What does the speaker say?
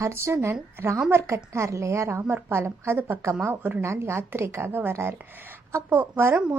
அர்ஜுனன் ராமர் கட்டினார் இல்லையா ராமர் பாலம், அது பக்கமாக ஒரு நாள் யாத்திரைக்காக வராரு. அப்போது வரும்போது.